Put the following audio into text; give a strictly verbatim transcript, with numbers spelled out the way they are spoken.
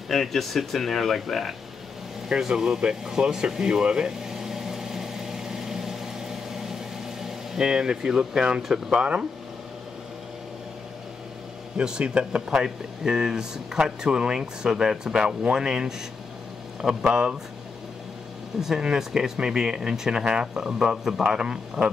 And it just sits in there like that. Here's a little bit closer view of it. And if you look down to the bottom, you'll see that the pipe is cut to a length so that's about one inch above, in this case maybe an inch and a half above the bottom of